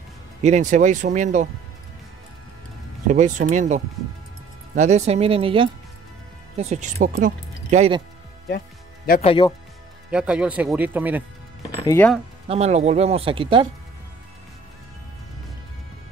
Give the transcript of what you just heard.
Miren, se va a ir sumiendo. Se va a ir sumiendo. La de esa, miren, y ya. Ya se chispó, creo. Ya, miren. Ya cayó. Ya cayó el segurito, miren. Y ya, nada más lo volvemos a quitar.